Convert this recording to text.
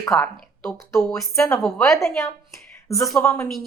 Лікарні. Тобто ось це нововведення, за словами